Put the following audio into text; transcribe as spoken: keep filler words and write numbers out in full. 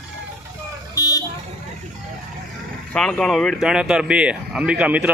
સાણકાણો weed Tarnetar બે, અંબિકા મિત્ર.